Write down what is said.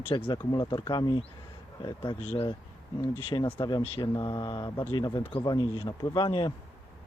Z akumulatorkami, także dzisiaj nastawiam się bardziej na wędkowanie niż na pływanie.